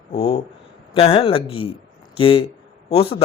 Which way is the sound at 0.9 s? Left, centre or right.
Left.